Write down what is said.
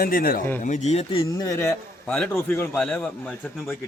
എന്ത് ചെയ്യുന്നോ, നമ്മൾ ജീവിതത്തിൽ ഇന്ന് വരെ പല ട്രോഫികളും പല മത്സരത്തിനും പോയി.